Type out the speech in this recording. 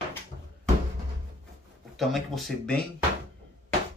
O tamanho que você bem.